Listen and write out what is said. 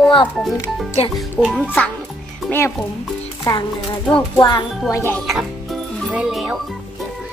ราะว่าผมสั่งแม่ผมสั่งด้วงกวางตัวใหญ่ครับไว้แล้ว